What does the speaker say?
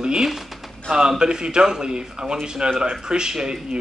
Leave, but if you don't leave, I want you to know that I appreciate you.